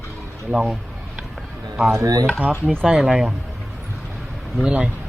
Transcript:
เดี๋ยวลอง ผ่าดูนะครับ นี่ไส้อะไรอ่ะ นี่อะไร